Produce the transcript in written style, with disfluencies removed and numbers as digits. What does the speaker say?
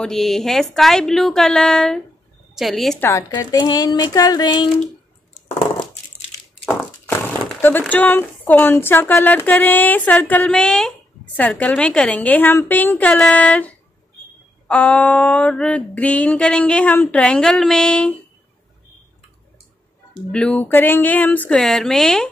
और ये है sky blue colour. चलिए स्टार्ट करते हैं इनमें कलरिंग। तो बच्चों हम कौन सा कलर करें सर्कल में? सर्कल में करेंगे हम पिंक कलर और ग्रीन करेंगे हम ट्रायंगल में, ब्लू करेंगे हम स्क्वायर में।